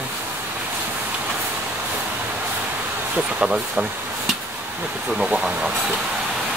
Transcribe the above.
ちょっと魚ですかね。普通のご飯があって。